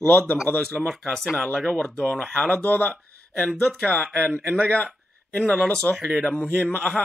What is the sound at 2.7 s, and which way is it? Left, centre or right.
Speech, left.